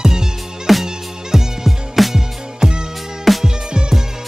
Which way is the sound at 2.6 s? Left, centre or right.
Centre.